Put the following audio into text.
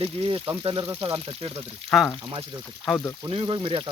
ಈಗ ತಂಪೆಲ್ಲ ಇರ್ತದೆ ಸರ್, ಅಲ್ಲಿ ತತ್ತಿ ಇಡ್ತೈತ್ರಿ. ಅಮಾಸಿ ದಿವಸ. ಹುಣ್ಣಿಮೆಗೆ ಹೋಗಿ ಮರಿ.